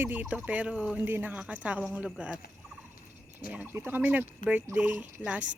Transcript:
Dito pero hindi nakakasawang lugar. Ayan, dito kami nag-birthday last.